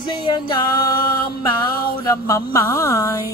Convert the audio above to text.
And I'm out of my mind.